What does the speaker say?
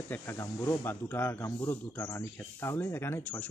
একটা গাম্বুরো বা দুটা গাম্বুরো দুটা রানীক্ষেত, তাহলে এখানে 600।